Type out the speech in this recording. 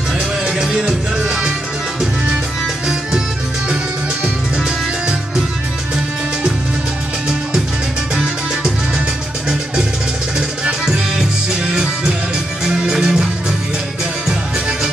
أيوه يا جميل الدلع. تحت الشباك.